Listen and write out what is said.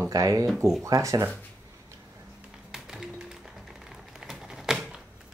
Cái củ khác xem nào.